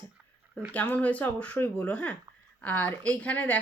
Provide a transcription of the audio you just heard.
তো কেমন হয়েছে অবশ্যই বলো, হ্যাঁ। আর এইখানে।